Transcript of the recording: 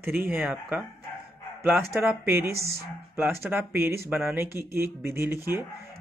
3 है आपका plaster of Paris बनाने की एक विधि लिखिए।